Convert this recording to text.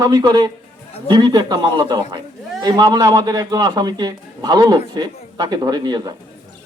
আসামি করে ডিবিতে একটা মামলা দেওয়া হয়। এই মামলায় আমাদের একজন আসামিকে, ভালো লোক সে, তাকে ধরে নিয়ে যায়।